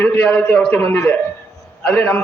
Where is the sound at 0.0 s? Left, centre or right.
Centre.